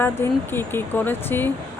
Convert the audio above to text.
দিন কি কি করেছি।